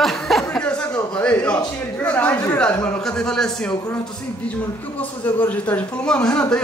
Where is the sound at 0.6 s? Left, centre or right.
Centre.